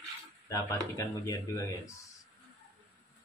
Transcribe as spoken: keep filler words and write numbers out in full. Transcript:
Dapat ikan mujair juga guys.